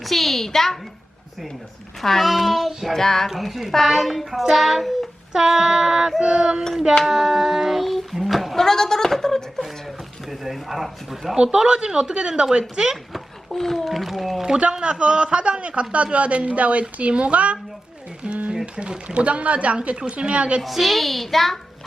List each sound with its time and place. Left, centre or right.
0.0 s a woman's voice: centre
2.0 s child singing: centre
3.2 s child singing: centre
5.3 s female singing: centre
7.1 s female singing: centre
7.9 s speech: centre
8.6 s speech: centre
10.2 s child singing: centre
11.5 s speech: right
13.5 s child singing: centre
14.7 s a woman's voice: right
20.6 s child singing: centre